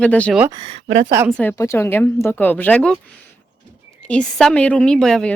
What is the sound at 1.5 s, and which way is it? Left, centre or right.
Speech, left.